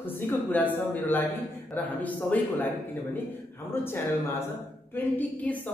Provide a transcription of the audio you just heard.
खुसीको कुरा छ मेरो लागि र हामी सबैको लागि, किनभने हाम्रो च्यानलमा आज 20K।